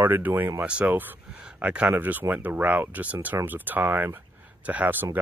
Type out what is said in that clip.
Started doing it myself. I kind of just went the route just in terms of time to have some